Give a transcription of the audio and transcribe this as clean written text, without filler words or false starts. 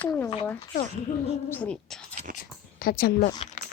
찍는 거라서 불이 켜졌죠. 다시 한번.